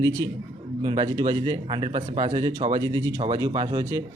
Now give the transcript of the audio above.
দিয়েছি, বাজি টু বাজিতে 100% পাস হয়েছে। 6 বাজি দিয়েছি, 6 বাজিও পাস হয়েছে।